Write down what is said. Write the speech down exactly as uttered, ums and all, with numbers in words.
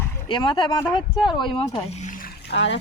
এ মাথায় বাঁধা হচ্ছে আর ওই মাথায়। আর।